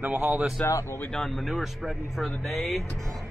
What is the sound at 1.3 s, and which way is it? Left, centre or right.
Speech, centre.